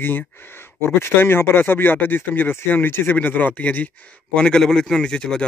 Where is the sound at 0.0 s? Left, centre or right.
Left.